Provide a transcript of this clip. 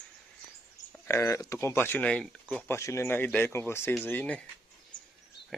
Eu tô compartilhando a ideia com vocês aí, né?